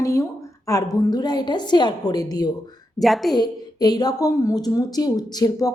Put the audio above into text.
নিও আর বন্ধুরা এটা শেয়ার করে দিও, যাতে এই রকম মুচমুচে উচ্ছের।